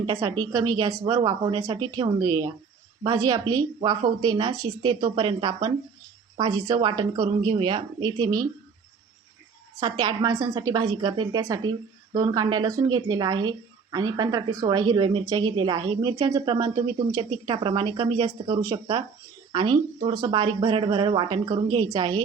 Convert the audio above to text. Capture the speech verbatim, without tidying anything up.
मिनिटासाठी कमी गॅसवर वाफवण्यासाठी ठेवून देऊया. भाजी आपली वाफवते ना, शिजते तोपर्यंत आपण भाजीचं वाटण करून घेऊया. इथे मी सात ते आठ माणसांसाठी भाजी करते, त्यासाठी दोन कांड्या लसूण घेतलेला आहे आणि पंधरा ते सोळा हिरव्या मिरच्या घेतलेल्या आहे. मिरच्यांचं प्रमाण तुम्ही तुमच्या तिखटाप्रमाणे कमी जास्त करू शकता आणि थोडंसं बारीक भरड भरड वाटण करून घ्यायचं आहे.